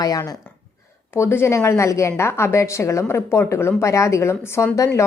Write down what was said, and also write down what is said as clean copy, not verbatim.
പൊതുജനങ്ങൾ നൽകേണ്ട അപേക്ഷകളും റിപ്പോർട്ടുകളും പരാതികളും സ്വന്തം.